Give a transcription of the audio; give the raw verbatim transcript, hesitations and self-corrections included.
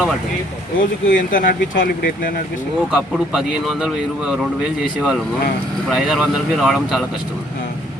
పడ్డది. రోజుకు ఎంత నడిపించాలి ఇప్పుడు? ఎట్లా నడిపిస్తారు? ఒకప్పుడు పదిహేను వందలు, వెయ్యి రూపాయలు, రెండు వేలు చేసేవాళ్ళము. ఇప్పుడు ఐదారు వందలకి రావడం చాలా కష్టం. ఆ.